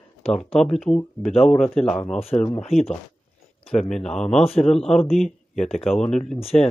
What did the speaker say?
ترتبط بدورة العناصر المحيطة، فمن عناصر الأرض يتكون الإنسان.